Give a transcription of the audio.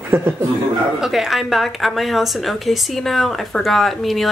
Okay, I'm back at my house in OKC now. I forgot me and Eli